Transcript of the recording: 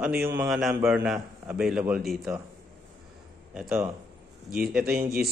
Ano yung mga number na available dito? Ito yung G.